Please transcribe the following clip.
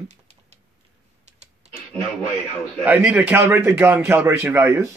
No way, Jose. I need to calibrate the gun calibration values.